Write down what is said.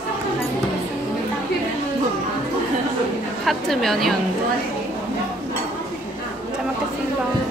하트 면이었는데. 잘 먹겠습니다.